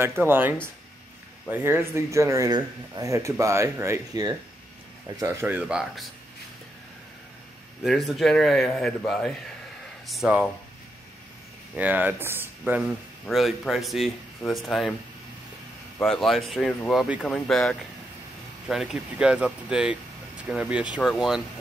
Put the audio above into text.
Connect the lines. But here's the generator I had to buy right here. Actually, I'll show you the box. There's the generator I had to buy. So, yeah, it's been really pricey for this time. But live streams will be coming back. Trying to keep you guys up to date. It's going to be a short one.